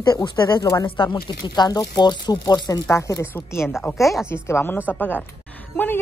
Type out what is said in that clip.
Ustedes lo van a estar multiplicando por su porcentaje de su tienda, ¿ok? Así es que vámonos a pagar. Bueno,